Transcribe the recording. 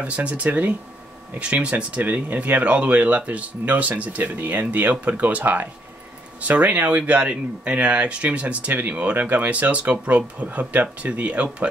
Sensitivity, extreme sensitivity, and if you have it all the way to the left, there's no sensitivity, and the output goes high. So right now we've got it in extreme sensitivity mode. I've got my oscilloscope probe hooked up to the output.